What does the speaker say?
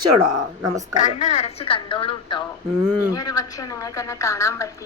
ചോടാ, നമസ്കാരം. കണ്ണ് നിറച്ച് കണ്ടോളൂ കേട്ടോ. ഇനി ഒരു പക്ഷെ നിങ്ങൾക്ക് എന്നെ കാണാൻ പറ്റി.